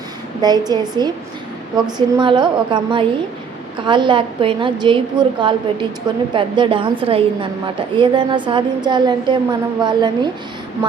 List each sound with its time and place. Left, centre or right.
0.4 s a woman's voice: centre